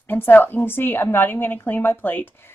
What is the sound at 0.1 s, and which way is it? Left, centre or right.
Speech, left.